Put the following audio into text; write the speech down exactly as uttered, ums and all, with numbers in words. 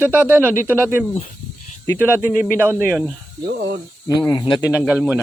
Ito tatay, no, dito natin dito natin ibinaon na yun. Yun. Mm, na tinanggal mo na.